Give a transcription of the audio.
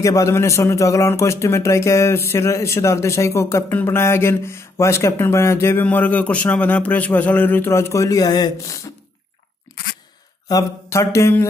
के बाद मैंने सोनू जागलान को इस टीम में ट्राई किया है, सिद्धार्थ देसाई को कैप्टन बनाया, again vice captain बनाया, जेबी मोर्ग, कृष्णा बनाया, परेश भैसाल, ऋतुराज कोहली आए। अब थर्ड टीम।